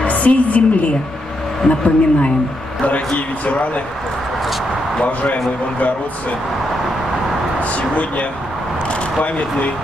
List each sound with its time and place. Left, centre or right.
0.0 s a woman's voice: left
3.4 s a woman's voice: left
5.0 s a woman's voice: left
7.7 s speech: left